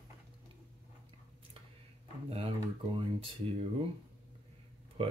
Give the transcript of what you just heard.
Now we're going to put